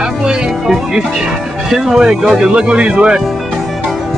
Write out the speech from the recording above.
This boy ain't go, 'cause look what he's wearing.